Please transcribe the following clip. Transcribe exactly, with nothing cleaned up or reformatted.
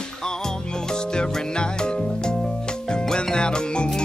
Almost every night. And when that a moon.